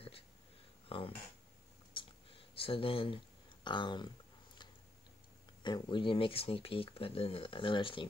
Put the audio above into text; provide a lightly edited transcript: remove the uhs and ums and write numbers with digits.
So then, we didn't make a sneak peek, but then another sneak